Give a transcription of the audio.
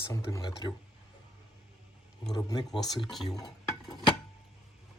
Сантиметрів. Виробник Васильків.